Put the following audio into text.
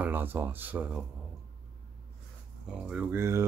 갈라서 왔어요. 여기.